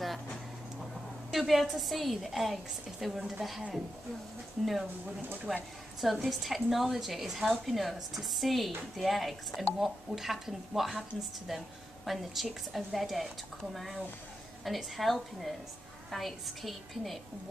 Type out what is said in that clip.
You'll be able to see the eggs if they were under the hen? No, we wouldn't, would we? So this technology is helping us to see the eggs and what happens to them when the chicks are ready to come out. And it's helping us by it's keeping it.